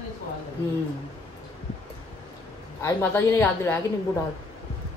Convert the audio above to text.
आज माता जी ने याद दिलाया कि नींबू डाल।